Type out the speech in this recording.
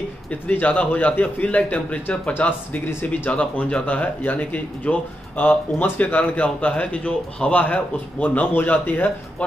इतनी ज़्यादा हो जाती है, feel like temperature 50 degree से भी ज़्यादा पहुंच जाता है। यानी कि जो उमस के कारण क्या होता है कि जो हवा है वो नम हो जाती है और।